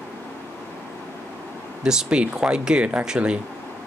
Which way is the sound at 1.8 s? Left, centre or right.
Centre.